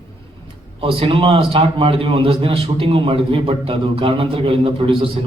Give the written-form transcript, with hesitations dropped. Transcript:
Cinema start ಮಾಡಿದ್ವಿ, ಒಂದಷ್ಟು ದಿನ ಶೂಟಿಂಗು ಮಾಡಿದ್ವಿ. ಬಟ್ ಅದು ಕಾರಣಾಂತರಗಳಿಂದ ಪ್ರೊಡ್ಯೂಸರ್ ಸಿನಿಮಾ.